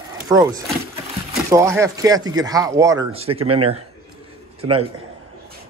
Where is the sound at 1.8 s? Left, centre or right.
Centre.